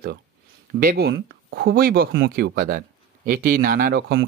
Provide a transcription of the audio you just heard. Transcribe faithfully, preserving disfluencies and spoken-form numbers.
বেগুন খুবই বহুমুখী উপাদান। এটি নানা রকম।